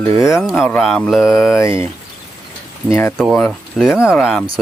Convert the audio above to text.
เหลืองอารามเลย เนี่ยตัวเหลืองอาราม